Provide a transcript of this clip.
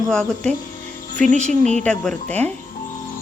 ಆಗುತ್ತೆ, ಫಿನಿಶಿಂಗ್ ನೀಟಾಗಿ ಬರುತ್ತೆ.